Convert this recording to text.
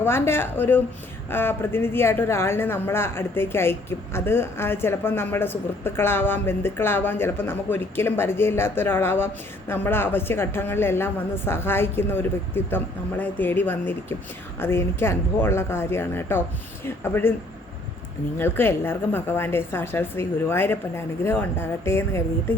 ഭഗവാന്റെ ഒരു പ്രതിനിധിയായിട്ട് ഒരാളിനെ നമ്മളെ അടുത്തേക്ക് അയക്കും. അത് ചിലപ്പം നമ്മുടെ സുഹൃത്തുക്കളാവാം, ബന്ധുക്കളാവാം, ചിലപ്പം നമുക്കൊരിക്കലും പരിചയമില്ലാത്ത ഒരാളാവാം. നമ്മളെ അവശ്യഘട്ടങ്ങളിലെല്ലാം വന്ന് സഹായിക്കുന്ന ഒരു വ്യക്തിത്വം നമ്മളെ തേടി വന്നിരിക്കും. അത് എനിക്ക് അനുഭവമുള്ള കാര്യമാണ് കേട്ടോ. അപ്പോൾ നിങ്ങൾക്ക് എല്ലാവർക്കും ഭഗവാന്റെ സാക്ഷാൽ ശ്രീ ഗുരുവായൂരപ്പന്റെ അനുഗ്രഹം ഉണ്ടാകട്ടെ എന്ന് കരുതിയിട്ട്.